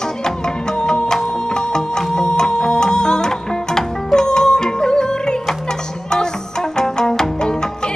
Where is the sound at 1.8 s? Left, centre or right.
Centre.